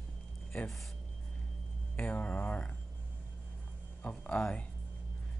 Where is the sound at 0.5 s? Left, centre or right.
Left.